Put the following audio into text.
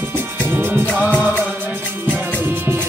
പൂങ്കാവനങ്ങളും.